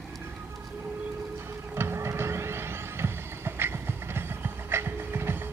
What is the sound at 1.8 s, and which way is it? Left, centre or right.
Music, right.